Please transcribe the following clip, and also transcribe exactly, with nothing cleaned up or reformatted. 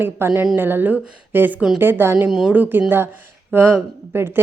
పన్నెండు నెలలు వేసుకుంటే దాన్ని మూడు కింద పెడితే.